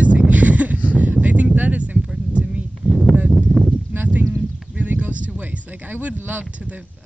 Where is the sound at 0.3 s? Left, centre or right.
Right.